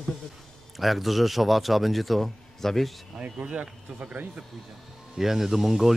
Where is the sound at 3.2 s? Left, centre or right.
Right.